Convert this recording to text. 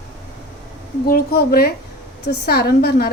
गूळ खोबरेचं सारण भरणार.